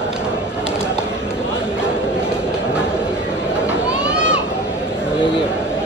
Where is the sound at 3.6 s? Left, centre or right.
Centre.